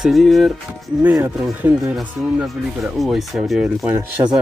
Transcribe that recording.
El líder Megatron, gente, de la segunda película. Ahí se abrió el... Bueno, ya